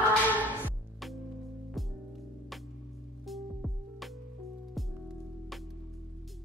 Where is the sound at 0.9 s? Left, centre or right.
Centre.